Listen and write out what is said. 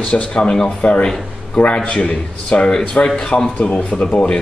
It's just coming off very gradually, so it's very comfortable for the body.